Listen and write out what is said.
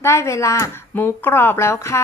ได้เวลาหมูกรอบแล้วค่ะ